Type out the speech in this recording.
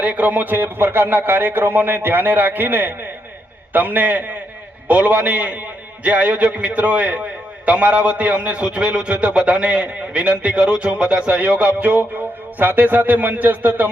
કાર્યક્રમો છે, એ પ્રકારના કાર્યક્રમોને ધ્યાને રાખીને તમને બોલવાની જે આયોજક મિત્રોએ તમારા વતી અમને સૂચવેલું છે, તો બધાને વિનંતી કરું છું, બધા સહયોગ આપજો. સાથે સાથે મંચસ્થ.